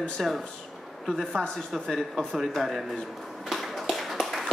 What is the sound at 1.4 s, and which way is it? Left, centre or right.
Speech, centre.